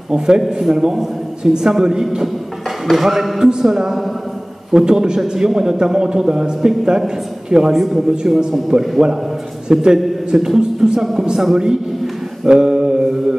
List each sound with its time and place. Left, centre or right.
0.6 s a man's voice: centre
7.7 s a man's voice: centre
12.4 s mantra: centre